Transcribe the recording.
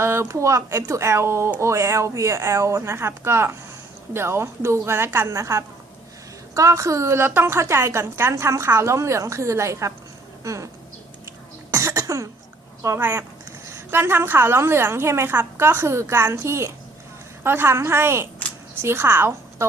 พวก F2L OL PL นะครับ ก็ เดี๋ยวดูกันแล้วกันนะครับ ก็คือเราต้องเข้าใจก่อนการทำขาวล้อมเหลืองคืออะไรครับ ขออภัยครับ การทำขาวล้อมเหลืองใช่ไหมครับ ก็คือการที่ เราทำให้สีขาวโต